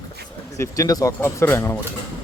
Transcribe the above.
സ്വിഫ്റ്റിന്റെ shock absorber ഞങ്ങൾ കൊടുക്കും.